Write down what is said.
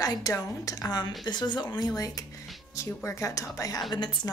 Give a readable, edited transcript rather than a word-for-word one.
I don't. This was the only like cute workout top I have, and it's not.